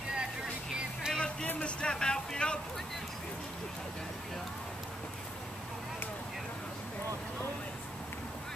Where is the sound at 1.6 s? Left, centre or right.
Centre.